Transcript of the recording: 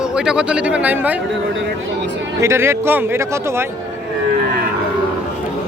ওইটা কত হলে দিবেন নাইম ভাই? এটা রেট কম। এটা কত ভাই?